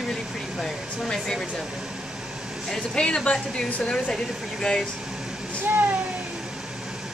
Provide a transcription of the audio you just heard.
Really pretty fire. It's one of my favorites ever. And it's a pain in the butt to do, so notice I did it for you guys. Yay!